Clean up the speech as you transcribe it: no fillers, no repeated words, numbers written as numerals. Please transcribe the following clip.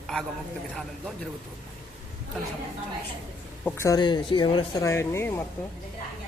ఆగమోక్త విధానంలో జరుగుతున్నాయి. దానికి సంబంధించిన విషయం. ఒకసారి ఎవరిస్తారా ఆయన్ని మొత్తం?